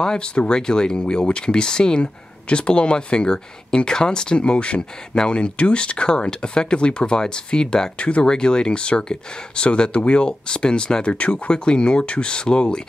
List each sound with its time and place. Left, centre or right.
0.0 s speech: left